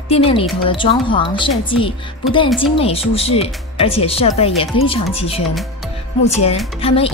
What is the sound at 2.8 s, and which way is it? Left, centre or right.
Speech, centre.